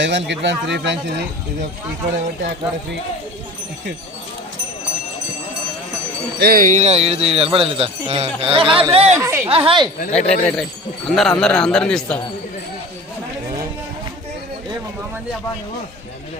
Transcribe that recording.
Buy one get one free friends. ఇది ఈ కోడ ఒకటి, ఆ కోడ ఫ్రీ. ఏ, ఇది కనబడలేదా? Right right right right. అందరు అందరిని తీస్తాం.